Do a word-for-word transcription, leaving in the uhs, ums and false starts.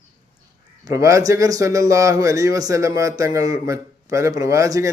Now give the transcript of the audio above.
പ്രവാചകർ സ്വല്ലല്ലാഹു അലൈഹി വസല്ലമ തങ്ങൾ പല പ്രവാചകൻ.